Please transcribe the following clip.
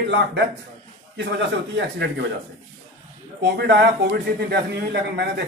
Lakh death किस वजह से होती है? एक्सीडेंट की वजह से। कोविड आया, कोविड से इतनी डेथ नहीं हुई, लेकिन मैंने देखा।